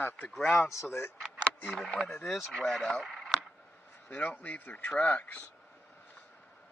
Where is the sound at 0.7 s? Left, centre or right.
Left.